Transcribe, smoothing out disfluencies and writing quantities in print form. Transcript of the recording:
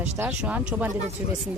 Arkadaşlar şu an Çoban Dede Türbesi'nde.